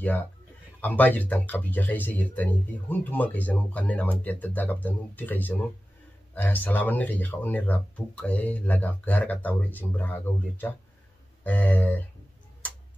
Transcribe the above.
Biyya ambaa jirtan, ka biyya keessa jirtanii fi hundummaan keessanuu, kanneen amantii adda addaa qabdan hundi keessanuu, salaamanni kiyya ka onni irraa buqqa'ee lagaaf gaara qaxxaamuree isin bira haa ga'u jecha.